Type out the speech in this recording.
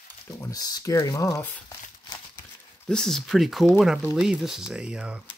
Don't want to scare him off. This is a pretty cool one. I believe this is a